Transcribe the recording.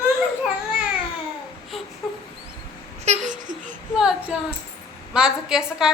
माझं केस काय?